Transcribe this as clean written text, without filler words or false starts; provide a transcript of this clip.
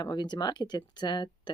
У Вінді Маркеті це.